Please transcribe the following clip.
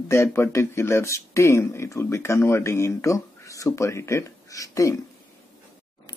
That particular steam, it will be converting into superheated steam.